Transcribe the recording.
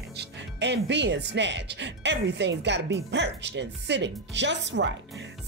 And being snatched, everything's got to be perched and sitting just right.